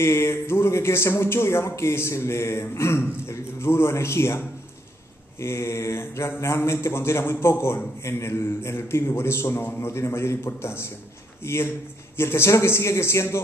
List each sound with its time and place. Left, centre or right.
0.0 s speech: left